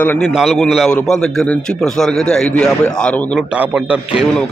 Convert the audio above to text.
450 రూపాయల దగ్గర నుంచి ప్రస్తుతానికి అయితే 550, 600 top and top కేవలం.